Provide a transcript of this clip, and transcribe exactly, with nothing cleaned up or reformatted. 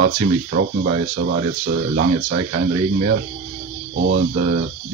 Ziemlich trocken, weil es war jetzt lange Zeit kein Regen mehr. Und äh,